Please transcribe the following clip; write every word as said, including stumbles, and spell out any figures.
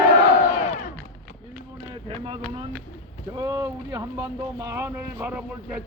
일본의 대마도는 저 우리 한반도 마한을 바라볼 때.